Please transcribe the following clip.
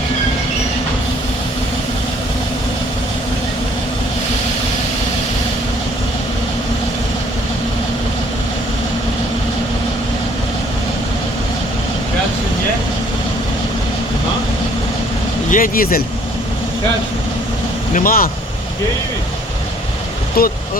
Чаще є? Нема? Є дізель. Чаще. Нема. В Києві? Тут.